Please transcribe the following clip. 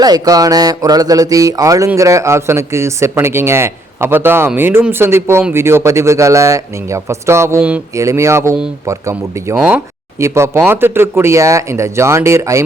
ஐக்கான ஒரு அழுத்தழுத்தி ஆளுங்கிற ஆப்ஷனுக்கு செட் பண்ணிக்கிங்க. அப்போ தான் மீண்டும் சந்திப்போம் வீடியோ பதிவுகளை நீங்கள் ஃபஸ்ட்டாகவும் எளிமையாகவும் பார்க்க முடியும். இப்போ பார்த்துட்டு இருக்கக்கூடிய இந்த ஜாண்டீர்.